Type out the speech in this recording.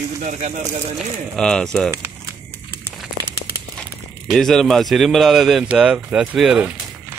5:30 అన్నారు కదా అని. సార్ ఏ సార్ మా సిరిమ రాలేదేంటి సార్ శాస్త్రి గారు?